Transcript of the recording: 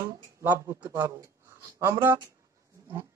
লাভ করতে পারবো। আমরা।